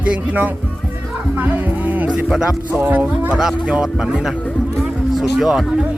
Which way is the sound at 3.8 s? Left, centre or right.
Centre.